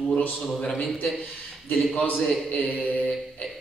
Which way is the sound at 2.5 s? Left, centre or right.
Left.